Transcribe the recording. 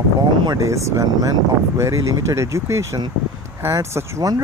Former days when men of very limited education had such wonderful.